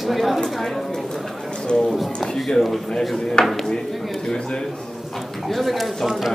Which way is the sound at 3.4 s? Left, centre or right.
Left.